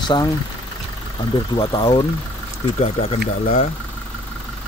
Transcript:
Pasang hampir 2 tahun, tidak ada kendala.